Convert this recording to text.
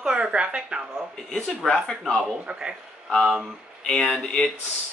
Or a graphic novel? It is a graphic novel. Okay. And it's